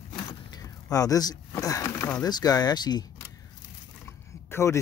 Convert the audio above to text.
Wow, this guy actually coated.